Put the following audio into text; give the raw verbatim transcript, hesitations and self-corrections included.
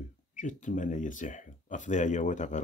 جات منايا صحة أفضي وتغ.